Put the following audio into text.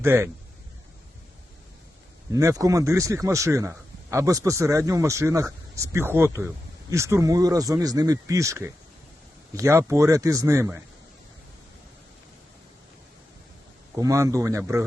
День. Не в командирських машинах, а безпосередньо в машинах з піхотою. І штурмую разом із ними пішки. Я поряд із ними. Командування бригади.